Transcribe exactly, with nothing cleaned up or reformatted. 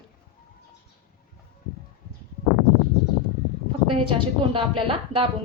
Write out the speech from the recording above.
फक्त ह्याचे असे तोंड आपल्याला दाबून.